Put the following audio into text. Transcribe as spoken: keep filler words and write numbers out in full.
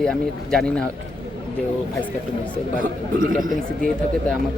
আমি জানি না যে ও ভাইস ক্যাপ্টেন হয়েছে, বাট যদি ক্যাপ্টেন্সি দিয়েই থাকে তা আমার।